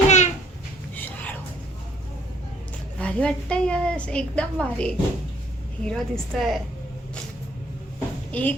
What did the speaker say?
शाळू भारी वाटतंय यश, एकदम भारी हिरो दिसतोय. एक.